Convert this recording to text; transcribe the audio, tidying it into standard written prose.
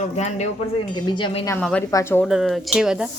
ધ્યાન દેવું પડશે, કેમ કે બીજા મહિનામાં વળી પાછો ઓર્ડર છે બધા.